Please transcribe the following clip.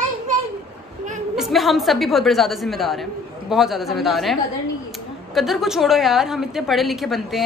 इसमें हम सब भी बहुत बड़े ज़्यादा जिम्मेदार हैं, बहुत ज़्यादा जिम्मेदार हैं। कदर नहीं की थी ना। कदर को छोड़ो यार, हम इतने पढ़े लिखे बनते हैं।